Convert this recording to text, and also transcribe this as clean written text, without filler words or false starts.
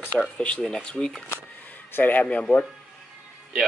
Start officially next week. Excited to have me on board? Yeah.